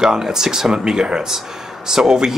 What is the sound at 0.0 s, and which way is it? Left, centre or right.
Speech, centre.